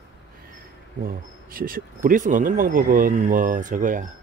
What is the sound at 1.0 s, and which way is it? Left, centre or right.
A man's voice, right.